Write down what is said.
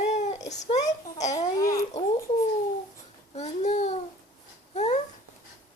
Smile. Ayan, oo. Ano? Ha?